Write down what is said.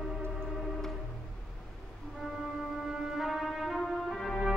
(no speech)